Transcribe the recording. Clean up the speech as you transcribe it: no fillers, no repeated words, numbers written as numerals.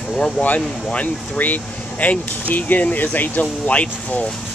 4113, and Keegan is a delightful